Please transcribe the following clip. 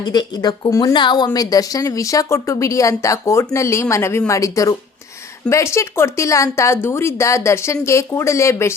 ಇದಕ್ಕೂ ಮುನ್ನ ಒಮ್ಮೆ ದರ್ಶನ್ ವಿಷ ಕೊಟ್ಟು ಬಿಡಿ ಅಂತ ಕೋರ್ಟ್ನಲ್ಲಿ ಮನವಿ ಮಾಡಿದ್ದರು. ಬೆಡ್ಶೀಟ್ ಕೊಡ್ತಿಲ್ಲ ಅಂತ ದೂರಿದ್ದ ದರ್ಶನ್ಗೆ ಕೂಡಲೇ.